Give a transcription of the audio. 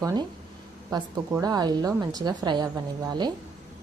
పసుపు కూడా ఆయిల్లో మంచిగా ఫ్రై అవ్వనివ్వాలి.